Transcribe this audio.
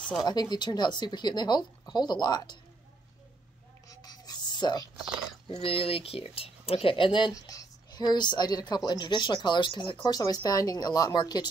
So I think they turned out super cute, and they hold a lot. So really cute. Okay, and then here's, I did a couple in traditional colors because of course I was finding a lot more kitchen.